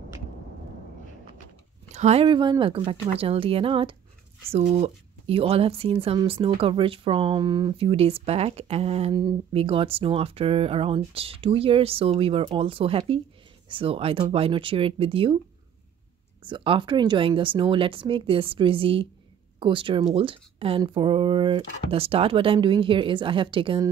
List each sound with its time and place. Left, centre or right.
1.9 s speech: right
16.4 s speech: centre